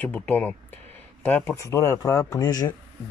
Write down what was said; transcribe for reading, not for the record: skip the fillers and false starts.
Бутона. Тая процедура я правя, понеже.